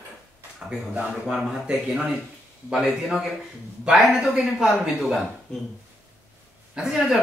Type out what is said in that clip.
අපේ හොඳ අනුර කුමාර මහත්තයා කියනවනේ බලය තියෙනවා කියලා. බය නැතුව කියන්නේ පාර්ලිමේන්තුව ගන්න. නැත්නම් ජනතා.